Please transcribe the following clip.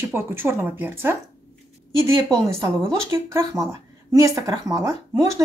Щепотку черного перца и 2 полные столовые ложки крахмала. Вместо крахмала можно